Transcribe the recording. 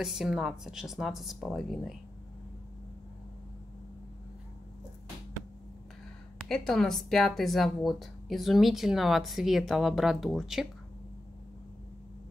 17, 16,5. Это у нас пятый завод изумительного цвета лабрадорчик.